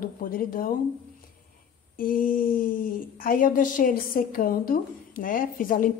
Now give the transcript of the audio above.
Do podridão. E aí eu deixei ele secando, né? Fiz a limpeza.